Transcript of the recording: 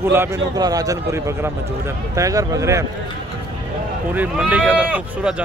गुलाबी नुकरा राजनपुरी बकरा मौजूद है, टाइगर बकरे हैं पूरी मंडी के अंदर खूबसूरत।